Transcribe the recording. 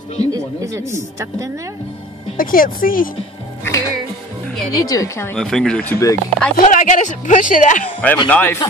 Is it stuck in there? I can't see. Here, you get it. You do it, Kelly. My fingers are too big. I thought I got to push it out. I have a knife.